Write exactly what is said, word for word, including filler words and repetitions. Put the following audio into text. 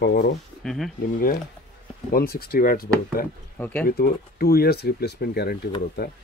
Power ಹ್ಞೂ ಹ್ಞೂ ನಿಮಗೆ one sixty watts ಬರುತ್ತೆ. Okay With two years replacement guarantee ಬರುತ್ತೆ.